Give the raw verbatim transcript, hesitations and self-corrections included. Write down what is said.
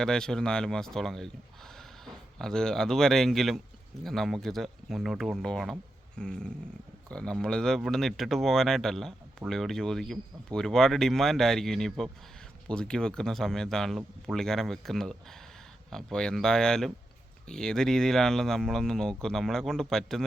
ഏകദേശം ഒരു നാല് മാസത്തോളം കഴിഞ്ഞു. അത് അതുവരെയെങ്കിലും നമുക്കിത് മുന്നോട്ട് കൊണ്ടുപോകണം. നമ്മളിത് ഇവിടുന്ന് ഇട്ടിട്ട് പോകാനായിട്ടല്ല, പുള്ളിയോട് ചോദിക്കും. അപ്പോൾ ഒരുപാട് ഡിമാൻഡായിരിക്കും ഇനിയിപ്പോൾ പുതുക്കി വെക്കുന്ന സമയത്താണെങ്കിലും പുള്ളിക്കാരൻ വെക്കുന്നത്. അപ്പോൾ എന്തായാലും ഏത് രീതിയിലാണെങ്കിലും നമ്മളൊന്ന് നോക്കും, നമ്മളെക്കൊണ്ട് പറ്റുന്ന.